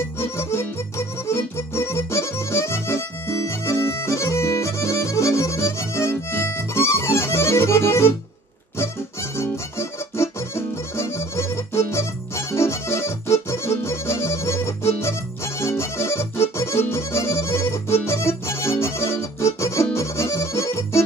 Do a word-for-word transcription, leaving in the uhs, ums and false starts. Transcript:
(no speech)